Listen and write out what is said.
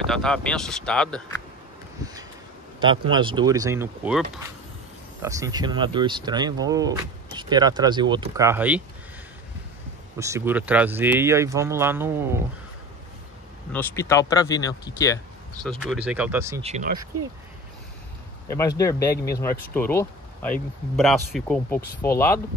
Ela tava bem assustada. Tá com umas dores aí no corpo. Tá sentindo uma dor estranha. Vou esperar trazer o outro carro aí. O seguro trazer e aí vamos lá no hospital pra ver, né, o que que é. Essas dores aí que ela tá sentindo. Acho que é mais do airbag mesmo, na hora que estourou. Aí o braço ficou um pouco esfolado.